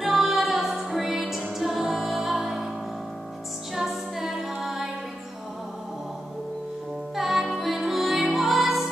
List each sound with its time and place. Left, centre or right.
0.0 s music: centre
3.7 s music: centre
7.2 s music: centre